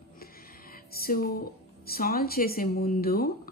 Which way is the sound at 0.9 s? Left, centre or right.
Left.